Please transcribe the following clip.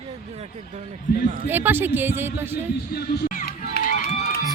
এক এক ধরনের খেলা। এই পাশে কি? এই যে এই পাশে।